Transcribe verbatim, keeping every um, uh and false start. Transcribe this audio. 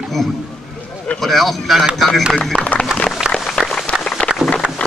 Kuchen. Von daher auch ein kleiner Dankeschön für die.